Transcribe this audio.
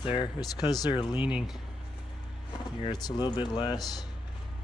There, it's because they're leaning. Here it's a little bit less.